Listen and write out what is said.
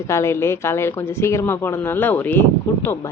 காலையில் கொஞ்சம் சீக்கிரமாக போனதுனால ஒரே கூட்டம்.